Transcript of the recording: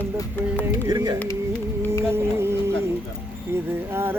அந்த பிள்ளை. இருங்க. இது.